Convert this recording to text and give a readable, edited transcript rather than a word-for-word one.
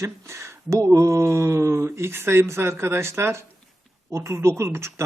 Bu ilk sayımız arkadaşlar 39,5'tan.